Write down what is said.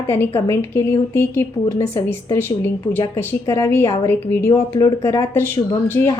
त्यांनी कमेंट केली होती की पूर्ण सविस्तर शिवलिंग पूजा कशी करावी यावर एक व्हिडिओ अपलोड करा. तर शुभमजी,